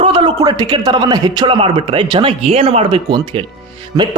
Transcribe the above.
ಮೆಟ್ರೋದಲ್ಲೂ ಕೂಡ ಟಿಕೆಟ್ ದರವನ್ನು ಹೆಚ್ಚಳ ಮಾಡಿಬಿಟ್ರೆ ಜನ ಏನು ಮಾಡಬೇಕು ಅಂತ ಹೇಳಿ. ಮೆಟ್ರೋ.